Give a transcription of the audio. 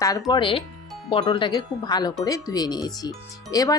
তারপরে পটলটাকে খুব ভালো করে ধুয়ে নিয়েছি। এবার।